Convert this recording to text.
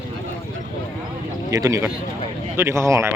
เดี๋ยวตัวนี้ก่อน ตัวนี้เขาห้องอะไร